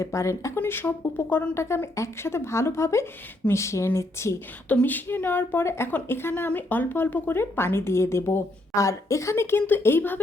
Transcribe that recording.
পারেন। এখন এই সব উপকরণটাকে আমি একসাথে ভালোভাবে মিশিয়ে নিচ্ছি। তো মিশিয়ে নেওয়ার পরে এখন এখানে আমি অল্প অল্প করে পানি দিয়ে দেব। আর এখানে কিন্তু এইভাবে